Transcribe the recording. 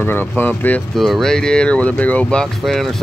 We're going to pump it through a radiator with a big old box fan or